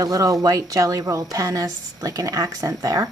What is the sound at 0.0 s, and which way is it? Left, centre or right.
Speech, right.